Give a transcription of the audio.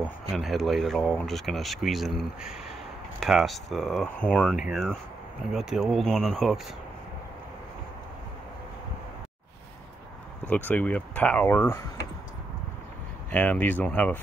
And headlight at all. I'm just gonna squeeze in past the horn here. I got the old one unhooked. Looks like we have power, and these don't have a